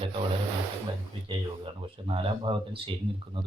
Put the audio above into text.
വളരെ നേട്ടങ്ങൾ അനുഭവിക്കാൻ യോഗമാണ്. പക്ഷേ നാലാം ഭാവത്തിൽ ശനി നിൽക്കുന്നത്.